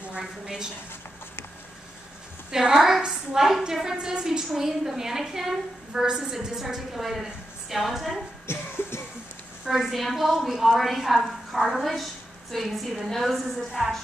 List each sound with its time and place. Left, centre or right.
0.2 s a woman's voice: centre
2.5 s a woman's voice: centre
8.5 s music: left
9.7 s a woman's voice: centre